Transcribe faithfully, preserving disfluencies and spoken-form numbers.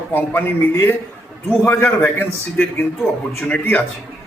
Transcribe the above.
Company মিলিয়ে দু হাজার ভ্যাকেন্সিদের কিন্তু অপরচুনিটি আছে।